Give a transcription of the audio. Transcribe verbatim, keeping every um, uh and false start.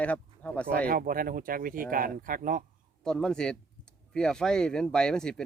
ครับเฮาก็ใส่ เฮาบ่ทันได้รู้จักวิธีการคักเนาะ ต้นมันสิเพลี้ยไฟเป็นใบมันสิเป็น